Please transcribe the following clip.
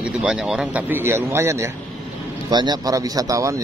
Begitu banyak orang, tapi ya lumayan ya. Banyak para wisatawan.